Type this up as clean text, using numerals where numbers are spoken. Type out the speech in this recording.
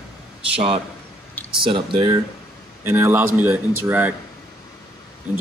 Shop set up there, and it allows me to interact and